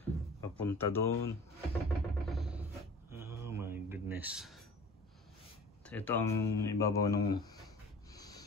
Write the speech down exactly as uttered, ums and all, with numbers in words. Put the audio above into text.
Papunta doon. Oh my goodness. Ito ang ibabaw ng.